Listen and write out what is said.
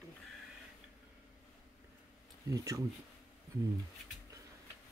지금.